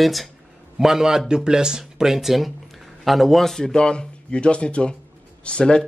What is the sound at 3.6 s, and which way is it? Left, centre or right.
Speech, left.